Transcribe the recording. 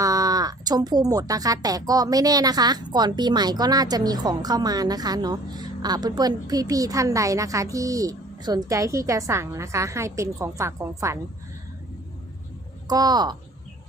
ชมพูหมดนะคะ แต่ก็ไม่แน่นะคะ ก่อนปีใหม่ก็น่าจะมีของเข้ามานะคะเนาะ เพื่อนๆพี่ๆท่านใดนะคะ ที่สนใจที่จะสั่งนะคะ ให้เป็นของฝากของฝัน ก็